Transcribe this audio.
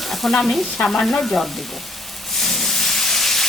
এখন আমি সামান্য জল দেব।